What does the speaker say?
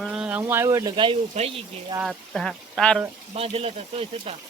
હું આવ્યો એટલે ગાયો ભાગી ગઈ. આ તાર બાંધેલા હતા તોય છતાં.